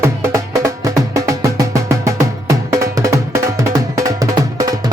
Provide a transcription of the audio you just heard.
(no speech)